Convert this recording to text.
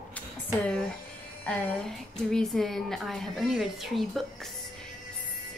So the reason I have only read 3 books